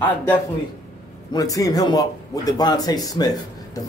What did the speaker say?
I definitely want to team him up with DeVonta Smith.